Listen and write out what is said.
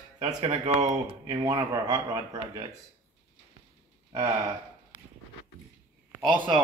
That's gonna go in one of our hot rod projects. Also,